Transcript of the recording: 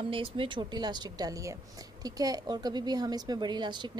हमने इसमें छोटी इलास्टिक डाली है, ठीक है। और कभी भी हम इसमें बड़ी इलास्टिक।